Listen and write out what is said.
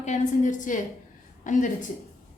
என்ன செஞ்சிருச்சு? வந்துருச்சு.